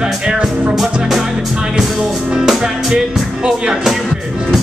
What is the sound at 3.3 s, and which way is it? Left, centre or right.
Speech, centre.